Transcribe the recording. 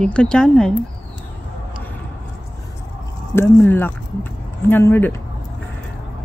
Những cái trái này để mình lật nhanh mới được.